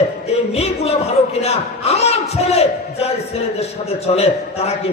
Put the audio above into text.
এই মেয়েগুলো ভালো কিনা, আমার ছেলে যাই ছেলেদের সাথে চলে তারা কি।